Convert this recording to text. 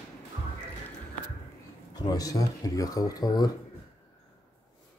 Bura isə bir yataq otağı.